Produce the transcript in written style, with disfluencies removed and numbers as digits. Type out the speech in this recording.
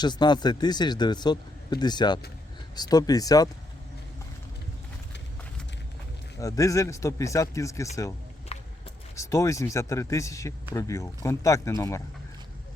16 950. 150. Дизель 150 кінських сил. 183 тисячі пробігу. Контактний номер.